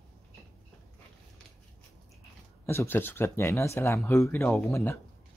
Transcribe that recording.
Nó sụp sịch sụp sịch vậy nó sẽ làm hư cái đồ của mình đó.